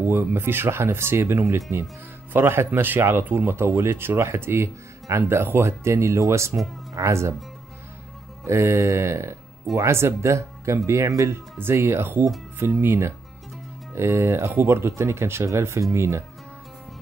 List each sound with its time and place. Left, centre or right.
0.0 s speech: right
8.5 s speech: right
11.5 s speech: right